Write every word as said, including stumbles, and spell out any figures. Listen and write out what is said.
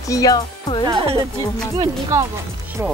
지요. 왜 자, 지, 지금은 눈 감아봐. 싫어.